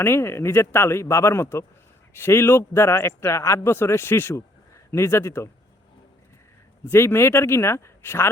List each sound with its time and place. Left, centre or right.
0.0 s speech: left
6.8 s speech: left